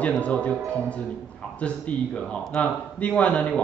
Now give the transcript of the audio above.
件的时候就通知你。好，这是第一个哈。那另外呢，你网。